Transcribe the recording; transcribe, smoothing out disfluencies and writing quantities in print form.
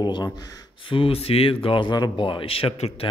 Bo'lgan. Suv, свет, gazlari bor, ishlab turibdi.